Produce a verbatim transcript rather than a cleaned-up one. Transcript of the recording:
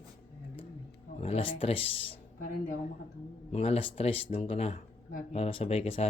Sabi mo. Oo, Mga alas tres. Para hindi ako makatulog. Mga alas tres, doon ka na. Bakit? Para sabay ka sa